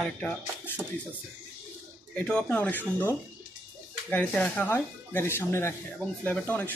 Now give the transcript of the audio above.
আরেকটা শোপিস আছে, এটাও আপনার অনেক সুন্দর, গাড়িতে রাখা হয়, গাড়ির সামনে রাখে এবং ফ্লেভারটা অনেক।